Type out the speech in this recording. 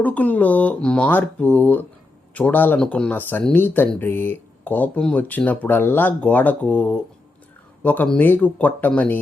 కొడుకుల్లో మార్పు చూడాలనుకున్న సన్నీ తండ్రి కోపం వచ్చినప్పుడల్లా గోడకు ఒక మేకు కొట్టమని.